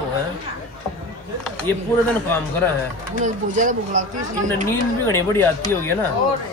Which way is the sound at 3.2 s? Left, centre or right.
Right.